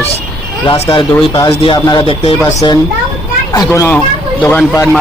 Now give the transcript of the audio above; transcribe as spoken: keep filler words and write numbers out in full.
রাস্তার দুই পাশ দিয়ে আপনারা দেখতেই পাচ্ছেন কোনো দোকানপাট।